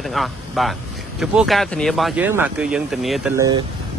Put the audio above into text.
ទាំងអស់បាទចំពោះការធានារបស់យើងបាទគឺយើងធានាទៅលើ។